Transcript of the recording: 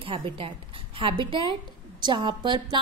Habitat. Habitat जहाँ पर।